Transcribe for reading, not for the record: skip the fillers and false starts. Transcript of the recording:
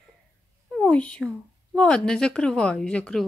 Ой, ладно, закрываю, закрываю.